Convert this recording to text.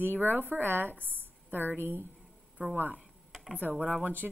0 for x, 30 for y. And so what I want you